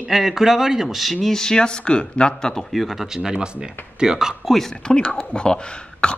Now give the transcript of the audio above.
暗がりでも視認しやすくなったという形になりますね。ていうか、かっこいいですね。とにかくここはかっ